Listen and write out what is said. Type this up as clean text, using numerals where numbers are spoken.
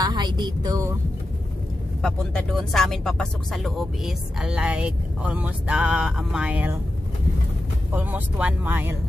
Bahay dito. Papunta doon sa amin, papasok sa loob is like almost a mile. Almost 1 mile.